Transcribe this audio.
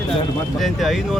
ಜಯಂತಿ 500.